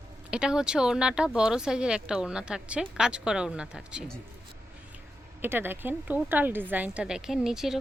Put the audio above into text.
এটা হচ্ছে ওড়নাটা, বড় সাইজের একটা ওড়না থাকছে, কাজ করা ওড়না থাকছে। এটা দেখেন টোটাল ডিজাইনটা দেখেন, নিচেরও।